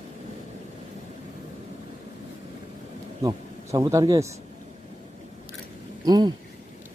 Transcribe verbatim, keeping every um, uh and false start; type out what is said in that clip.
No, sambutan guys. Hmm.